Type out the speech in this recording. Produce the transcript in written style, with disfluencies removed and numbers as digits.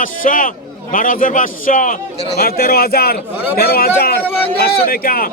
500, 12,500, 13,000, 13,500 টাকা।